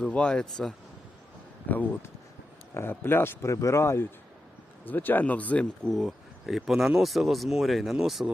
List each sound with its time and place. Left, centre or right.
0.0 s speech: centre
1.6 s a man's voice: left
4.9 s speech: left
5.9 s speech: centre